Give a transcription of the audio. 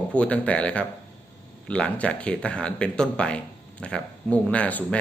พูดตั้งแต่เลยครับ หลังจากเขตทหารเป็นต้นไปนะครับ มุ่งหน้าสู่แม่